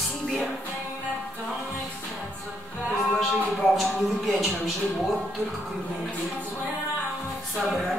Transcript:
Себе. Разложили бабочку, не выпячиваем живот, только грудную клетку. Собрали.